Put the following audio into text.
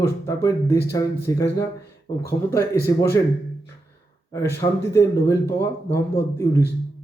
তারপরে দেশ ছাড়েন শেখ হাসিনা এবং ক্ষমতায় এসে বসেন শান্তিতে নোবেল পাওয়া মোহাম্মদ ইউনূস।